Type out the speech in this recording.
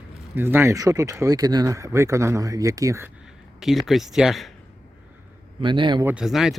Не знаю, що тут виконано, в яких кількостях. Мене, от, знаєте,